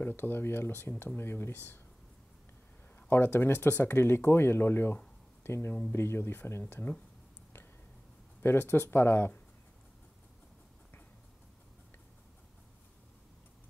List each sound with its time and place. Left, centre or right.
0.0 s speech: left
3.1 s speech: left
8.4 s speech: left